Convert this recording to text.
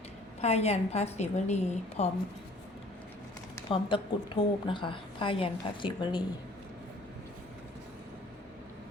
ผ้ายันพระศิวลีพร้อมตะกรุดธูปนะคะ ผ้ายันพระศิวลี